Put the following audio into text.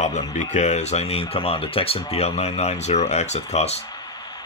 Problem because, I mean, come on, the Tecsun PL990X that costs